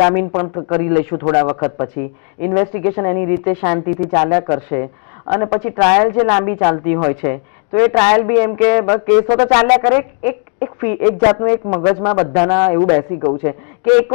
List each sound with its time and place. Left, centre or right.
0.0 s a man's voice: centre
4.3 s speech: right
4.6 s a man's voice: centre